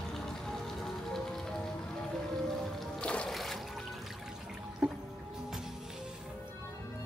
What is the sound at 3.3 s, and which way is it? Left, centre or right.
Trickle, centre.